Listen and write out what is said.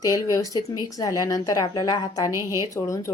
तेल व्यवस्थित मिक्स झाल्यानंतर आपल्याला हाताने हे चोळून.